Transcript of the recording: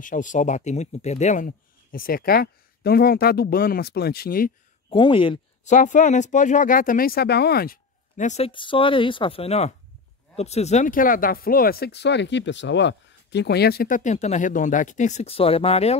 Deixar o sol bater muito no pé dela, né? Ressecar. Então vão estar adubando umas plantinhas aí com ele. Só Fã, nós pode jogar também, sabe aonde? Nessa ixora aí, sua Fã, ó. Tô precisando que ela dá flor, essa ixora aqui, pessoal, ó. Quem conhece, a gente tá tentando arredondar aqui. Tem essa ixora amarela.